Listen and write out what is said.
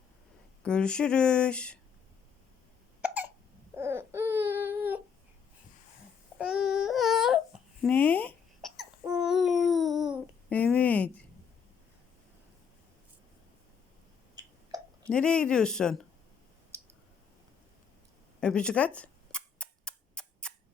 Görüşürüz. Ne? Evet. Nereye gidiyorsun? Öpücük at.